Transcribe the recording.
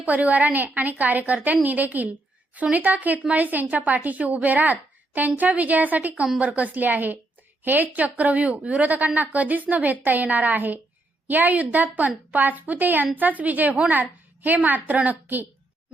परिवाराने आणि कार्यकर्त्यांनी देखील सुनीता खेतमाळीस यांच्या पाठीशी उभे राहत त्यांच्या विजयासाठी कंबर कसली आहे. हे चक्रव्यूह विरोधकांना कधीच न भेदता येणार आहे. या युद्धात पण पाचपुते यांचाच विजय होणार हे मात्र नक्की.